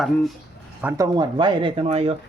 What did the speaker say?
ฝันต่องวดไว้ได้จักหน่อยอยู่